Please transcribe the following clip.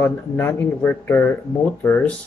Non-inverter motors.